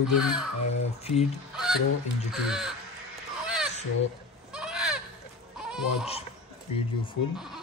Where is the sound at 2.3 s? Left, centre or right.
Centre.